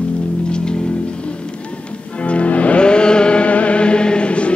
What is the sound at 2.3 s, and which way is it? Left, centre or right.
Music, left.